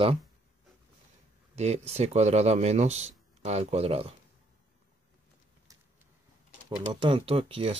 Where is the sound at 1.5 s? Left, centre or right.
Right.